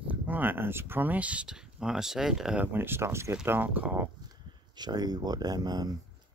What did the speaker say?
Right, as promised, like I said, when it starts to get dark, I'll show you what them.